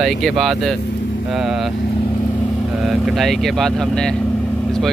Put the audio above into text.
कटाई के बाद हमने इसको।